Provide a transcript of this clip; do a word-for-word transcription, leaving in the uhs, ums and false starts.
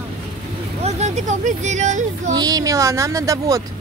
Вот смотри, какой зеленый зонт. Не, Мила, нам надо вот.